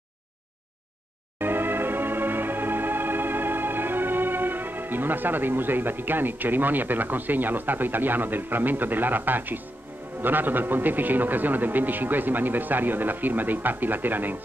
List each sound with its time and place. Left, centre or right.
1.4 s music: right
10.2 s a man's voice: right